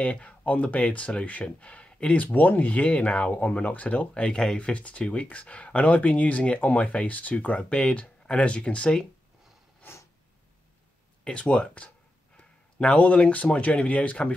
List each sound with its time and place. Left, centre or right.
0.0 s speech: left
11.2 s speech: left